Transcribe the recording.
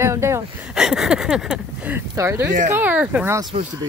Down, down. Sorry, there's a car. We're not supposed to be.